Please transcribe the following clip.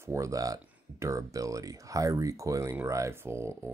for that durability. High recoiling rifle